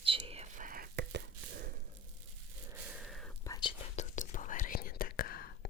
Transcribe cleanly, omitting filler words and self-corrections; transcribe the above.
Ефект. Бачите, тут поверхня така.